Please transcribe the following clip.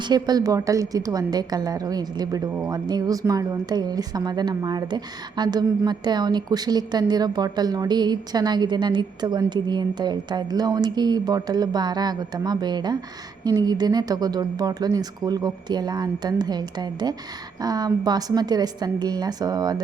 ಶೇಪಲ್ಲಿ ಬಾಟಲ್ ಇದ್ದಿದ್ದು ಒಂದೇ ಕಲರು, ಇರಲಿ ಬಿಡು, ಅದನ್ನೇ ಯೂಸ್ ಮಾಡು ಅಂತ ಹೇಳಿ ಸಮಾಧಾನ ಮಾಡಿದೆ. ಅದು ಮತ್ತು ಅವನಿಗೆ ಕುಶಲಿಗೆ ತಂದಿರೋ ಬಾಟಲ್ ನೋಡಿ, ಇದು ಚೆನ್ನಾಗಿದೆ, ನಾನು ಇದು ತೊಗೊತೀನಿ ಅಂತ ಹೇಳ್ತಾ ಇದ್ಲು. ಅವನಿಗೆ ಈ ಬಾಟಲ್ ಭಾರ ಆಗುತ್ತಮ್ಮ, ಬೇಡ, ನಿನಗೆ ಇದನ್ನೇ ತಗೋ, ದೊಡ್ಡ ಬಾಟ್ಲು, ನೀನು ಸ್ಕೂಲ್ಗೆ ಹೋಗ್ತೀಯಲ್ಲ ಅಂತಂದು ಹೇಳ್ತಾ ಇದ್ದೆ. ಬಾಸುಮತಿ ರೈಸ್ ತಂದಿಲ್ಲ, ಸೊ ಅದು.